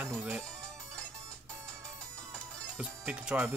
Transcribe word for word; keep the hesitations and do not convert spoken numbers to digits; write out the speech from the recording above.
Handles it. Because Big Drive.